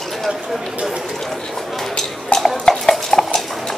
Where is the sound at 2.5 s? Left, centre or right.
Centre.